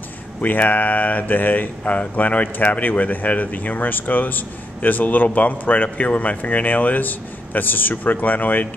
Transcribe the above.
We had the glenoid cavity where the head of the humerus goes. There's a little bump right up here where my fingernail is. That's the supraglenoid